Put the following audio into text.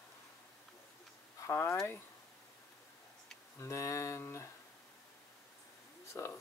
Pi, and then, so